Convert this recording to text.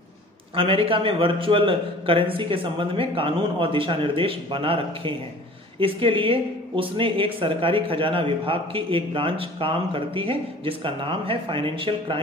America में virtual currency के संबंध में कानून और दिशा निर्देश बना रखे हैं। इसके लिए उसने एक सरकारी खजाना विभाग की एक ब्रांच काम करती है जिसका नाम है फाइनेंशियल क्राइम।